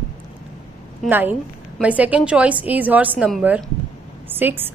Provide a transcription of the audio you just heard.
9. My second choice is horse number 6.